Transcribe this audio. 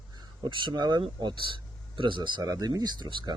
Otrzymałem od prezesa Rady Ministrów.